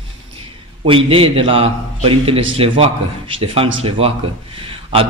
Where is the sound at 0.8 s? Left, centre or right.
Centre.